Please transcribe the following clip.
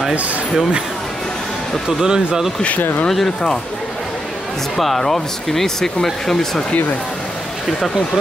Mas eu tô dando risada com o Chevy. Onde ele tá, ó? Swarovski, nem sei como é que chama isso aqui, velho. Acho que ele tá comprando.